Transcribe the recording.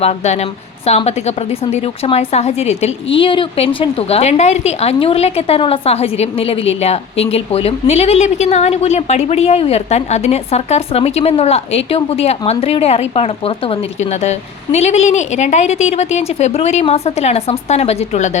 വാഗ്ദാനം. സാമ്പത്തിക പ്രതിസന്ധി രൂക്ഷമായ സാഹചര്യത്തിൽ ഈയൊരു പെൻഷൻ തുക 2500-ലേക്ക് എത്താനുള്ള സാഹചര്യം നിലവിലില്ല. എങ്കിൽ പോലും നിലവിൽ ലഭിക്കുന്ന ആനുകൂല്യം പടിപടിയായി ഉയർത്താൻ അതിന് സർക്കാർ ശ്രമിക്കുമെന്നുള്ള ഏറ്റവും പുതിയ മന്ത്രിയുടെ അറിയിപ്പാണ് പുറത്തു വന്നിരിക്കുന്നത്. നിലവിൽ ഇനി 2025 ഫെബ്രുവരി മാസത്തിലാണ് സംസ്ഥാന ബജറ്റുള്ളത്.